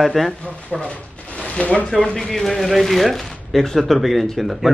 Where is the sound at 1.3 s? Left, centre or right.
Left.